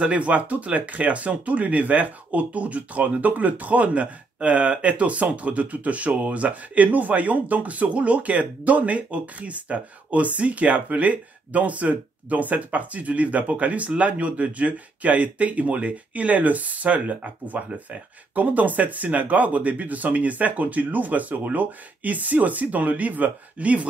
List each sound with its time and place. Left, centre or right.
0.0 s speech: right